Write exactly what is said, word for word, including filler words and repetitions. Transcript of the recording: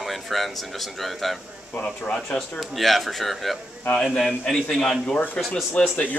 And friends and just enjoy the time. Going up to Rochester? Yeah, for sure. Yep. Uh, and then anything on your Christmas list that you're